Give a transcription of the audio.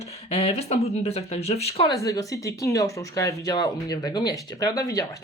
Wystąpił ten piesek także w szkole z Lego City. Kinga już tą szkołę widziała u mnie w Lego Mieście, prawda? Widziałaś.